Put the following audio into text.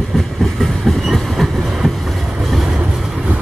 (no speech)